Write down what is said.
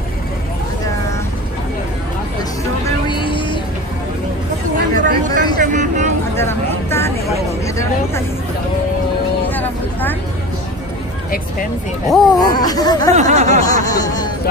Ada strawberry, ada rambutan, ada rambutan, ada rambutan. Ini rambutan. Expensive. Oh.